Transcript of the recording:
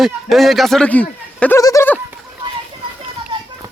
এই গাছটা কি? এ ধর, ধর, ধর, ধর।